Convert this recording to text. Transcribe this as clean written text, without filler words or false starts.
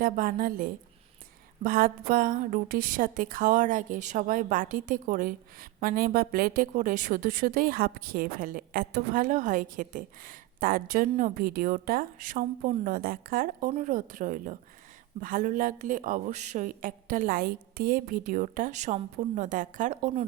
বানালে ভাত বা রুটির সাথে খাওয়ার আগে সবাই বাটিতে করে মানে বা প্লেটে করে শুধু শুধুই হাফ খেয়ে ফেলে, এত ভালো হয় খেতে। তার জন্য ভিডিওটা সম্পূর্ণ দেখার অনুরোধ রইল। ভালো লাগলে অবশ্যই একটা লাইক দিয়ে ভিডিওটা সম্পূর্ণ দেখার অনুরোধ।